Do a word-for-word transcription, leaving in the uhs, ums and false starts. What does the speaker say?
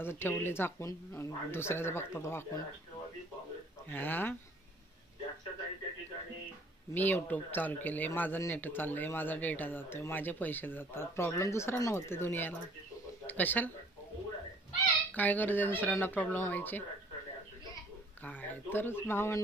ठेवले झाकून आणि दुसऱ्याचं बघतात वाकून. हा, मी यूट्यूब चालू केले, माझं नेट चाललंय, माझा डेटा जातोय, माझे पैसे जातात, प्रॉब्लेम दुसऱ्यांना होते दुनियाला. कशाला, काय गरज आहे दुसऱ्यांना प्रॉब्लेम व्हायचे? काय तरच भावांनो.